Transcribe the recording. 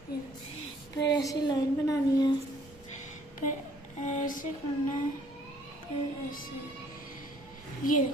फिर ऐसी लाइन बनानी है, फिर ऐसे करना है, फिर ऐसे। ये।